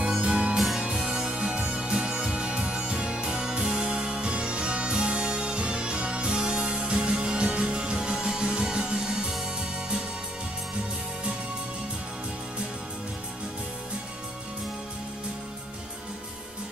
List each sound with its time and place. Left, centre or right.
0.0 s music: right
0.6 s music: centre; by 9.3 s right